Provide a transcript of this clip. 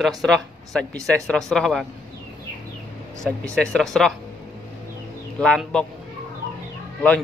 ស្រស់ស្រស់សាច់ពិសេសស្រស់ស្រស់បាទសាច់ពិសេសស្រស់ស្រស់ឡានបុក។ ឡង។